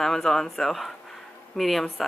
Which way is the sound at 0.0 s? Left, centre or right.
Centre.